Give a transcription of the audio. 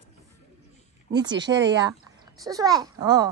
你几岁了呀？4岁。哦。